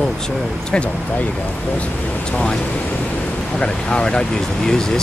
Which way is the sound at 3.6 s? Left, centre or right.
Left.